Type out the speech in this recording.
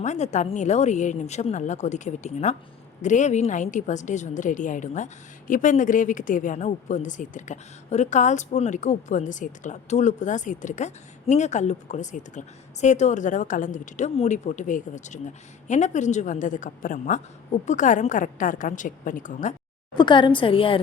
இந்த தண்ணியில் ஒரு 7 நிமிஷம் நல்லா கொதிக்க விட்டிங்கன்னா கிரேவி 90% வந்து ரெடி ஆகிடுங்க. இப்போ இந்த கிரேவிக்கு தேவையான உப்பு வந்து சேர்த்துருக்கேன். ஒரு 1/4 ஸ்பூன் வரைக்கும் உப்பு வந்து சேர்த்துக்கலாம். தூள் உப்பு தான் சேர்த்துருக்கேன், நீங்கள் கல் உப்பு கூட சேர்த்துக்கலாம். சேர்த்து ஒரு தடவை கலந்து விட்டுட்டு மூடி போட்டு வேக வச்சுருங்க. எண்ணெய் பிரிஞ்சு வந்ததுக்கப்புறமா உப்பு காரம் கரெக்டாக இருக்கான்னு செக் பண்ணிக்கோங்க. உப்பு காரம் சரியாக